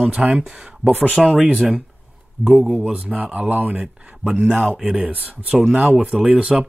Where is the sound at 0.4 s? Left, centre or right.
Centre.